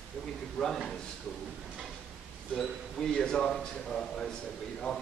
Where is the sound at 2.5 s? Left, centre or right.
Centre.